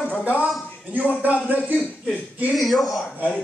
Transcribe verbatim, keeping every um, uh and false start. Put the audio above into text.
From God and you want God to bless you, just give Him your heart, honey.